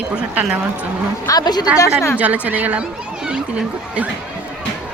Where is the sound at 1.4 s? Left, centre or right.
Left.